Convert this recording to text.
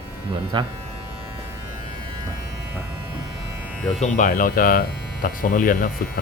เหมือนซะ เดี๋ยวช่วงบ่ายเราจะตัดทรงนักเรียนแล้วฝึก